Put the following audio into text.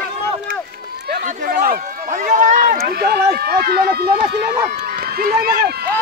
চিল্লা না, চিল্লা না, চিল্লা না, চিল্লা না।